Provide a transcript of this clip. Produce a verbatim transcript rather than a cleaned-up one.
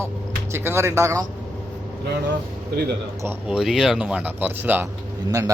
Chicken കറി ഉണ്ടാക്കണം. കൊ- ഒരു കിലോ ഒന്നും വേണ്ട, കുറച്ചതാ. ഇന്ന്.